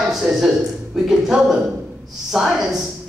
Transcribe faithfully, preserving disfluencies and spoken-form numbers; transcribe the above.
Says this, we can tell them science.